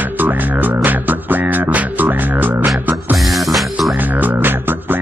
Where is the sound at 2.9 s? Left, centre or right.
Centre.